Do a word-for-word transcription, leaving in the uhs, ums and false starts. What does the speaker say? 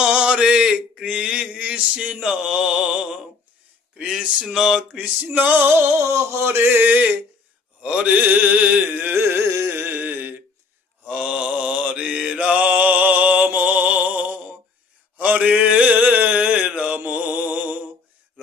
Hare Krishna Krishna Krishna Hare Hare, Hare Ram Hare Ram.